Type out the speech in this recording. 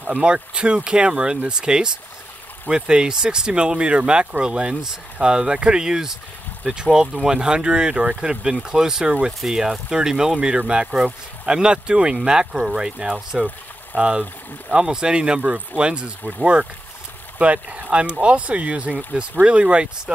A Mark II camera in this case, with a 60 millimeter macro lens. I could have used the 12-100, or I could have been closer with the 30 millimeter macro. I'm not doing macro right now, so almost any number of lenses would work. But I'm also using this Really Right Stuff.